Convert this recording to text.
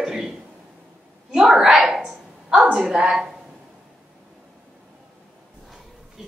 You're right. I'll do that.